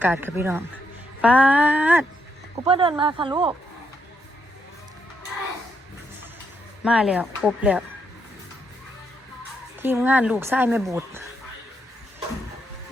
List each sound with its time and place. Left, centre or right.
0.0 s a woman's voice: centre
2.6 s a woman's voice: centre
6.8 s speech: centre
9.8 s a woman's voice: centre